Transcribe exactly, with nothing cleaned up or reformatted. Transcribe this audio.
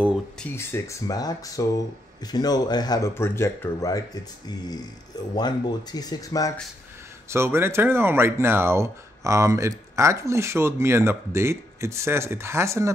T six Max. So if you know, I have a projector, right? It's the Wanbo T six Max. So when I turn it on right now, um, it actually showed me an update. It says it has an